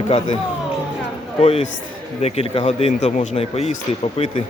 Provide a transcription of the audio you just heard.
Чекати поїзд декілька годин, то можна і поїсти, і попити.